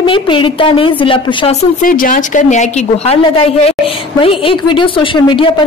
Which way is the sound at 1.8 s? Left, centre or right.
Left.